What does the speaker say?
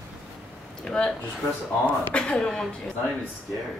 Do it. Just press on. I don't want to. It's not even scary.